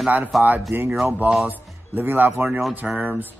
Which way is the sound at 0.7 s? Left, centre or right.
Right.